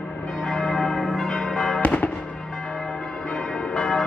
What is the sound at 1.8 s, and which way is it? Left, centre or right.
Fireworks, left.